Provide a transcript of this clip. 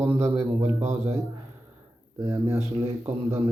কম দামে মোবাইল পাওয়া যায়, তাই আমি আসলে কম দামে।